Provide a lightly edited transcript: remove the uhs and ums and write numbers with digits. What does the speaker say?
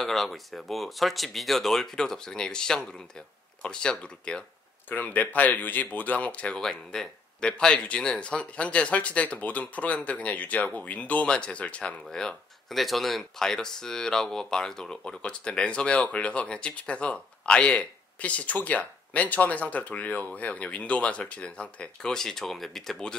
하고 있어요. 뭐 설치 미디어 넣을 필요도 없어요. 그냥 이거 시작 누르면 돼요. 바로 시작 누를게요. 그럼 내 파일 유지 모드 항목 제거가 있는데, 내 파일 유지는 현재 설치되어 있던 모든 프로그램들 그냥 유지하고 윈도우만 재설치하는 거예요. 근데 저는 바이러스라고 말하기도 어렵고 어쨌든 랜섬웨어가 걸려서 그냥 찝찝해서 아예 PC 초기화, 맨 처음에 상태로 돌리려고 해요. 그냥 윈도우만 설치된 상태. 그것이 저겁니다. 밑에 모든.